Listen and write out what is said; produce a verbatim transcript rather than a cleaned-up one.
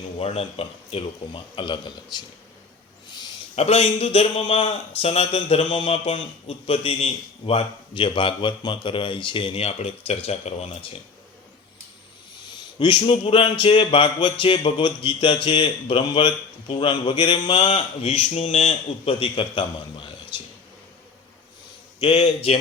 વર્ણન પણ એ લોકોમાં અલગ અલગ છે. આપણા હિન્દુ ધર્મમાં, સનાતન ધર્મમાં પણ ઉત્પત્તિની વાત જે ભાગવતમાં કરાઈ છે એની આપણે ચર્ચા કરવાના છે. વિષ્ણુ પુરાણ છે, ભાગવત છે, ભગવદ્ ગીતા છે, બ્રહ્મવૈવર્ત પુરાણ વગેરેમાં વિષ્ણુને ઉત્પત્તિ કરતા માનવામાં આવ્યા છે કે જેમાં.